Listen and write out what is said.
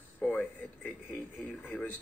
Boy, he was.